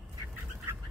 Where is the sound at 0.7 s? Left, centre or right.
Right.